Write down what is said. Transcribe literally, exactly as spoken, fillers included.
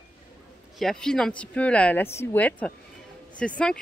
Qui affine un petit peu la, la silhouette. C'est cinq.